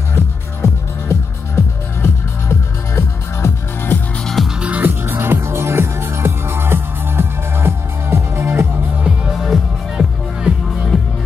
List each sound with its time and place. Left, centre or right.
0.6 s music: left
3.4 s music: left
4.2 s music: centre
4.6 s music: right
4.8 s music: right
9.3 s music: centre